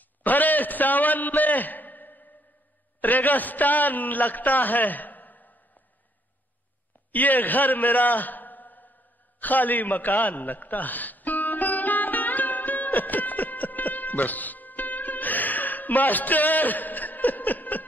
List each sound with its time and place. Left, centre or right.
0.2 s a man's voice: left
7.1 s a man's voice: left
9.4 s a sound: left